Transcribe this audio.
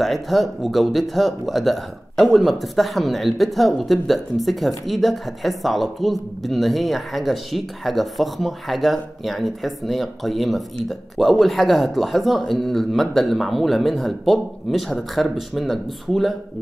بتاعتها وجودتها وادائها. أول ما بتفتحها من علبتها وتبدأ تمسكها في إيدك هتحس على طول بان هي حاجة شيك، حاجة فخمة، حاجة يعني تحس ان هي قيمة في إيدك. وأول حاجة هتلاحظها ان المادة اللي معمولة منها ال pod مش هتتخربش منك بسهولة.